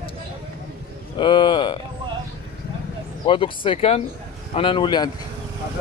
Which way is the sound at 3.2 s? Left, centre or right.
Left.